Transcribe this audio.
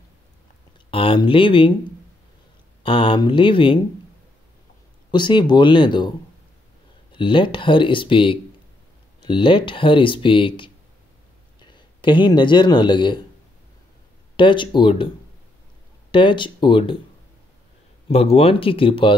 I am leaving, I am leaving. उसे बोलने दो। Let her speak, let her speak. कहीं नज़र ना लगे। Touch wood, touch wood. भगवान की कृपा।